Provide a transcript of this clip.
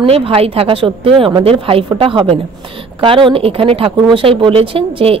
ভাই থাকা সত্ত্বেও আমাদের ভাইফোঁটা হবে না, কারণ এখানে ঠাকুরমশাই বলেছেন যে